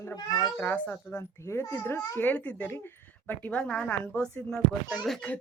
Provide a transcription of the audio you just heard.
ಅಂದ್ರೆ ಭಾಳ ತ್ರಾಸ ಆಗ್ತದ ಅಂತ ಹೇಳ್ತಿದ್ರು, ಕೇಳ್ತಿದ್ದೆ ರೀ. ಬಟ್ ಇವಾಗ ನಾನು ಅನ್ಭವ್ಸಿದ ಮ್ಯಾಗ ಗೊತ್ತಾಗ್ಲಕತ್ತು.